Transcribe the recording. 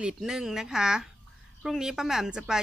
ลิดนึ่งนะคะ พรุ่งนี้ป้าแหม่มจะไป